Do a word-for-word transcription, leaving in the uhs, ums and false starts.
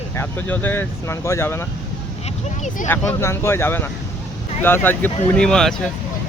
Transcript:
এত জলে স্নান করা যাবে না, এখন স্নান করা যাবে না। প্লাস আজকে পূর্ণিমা আছে।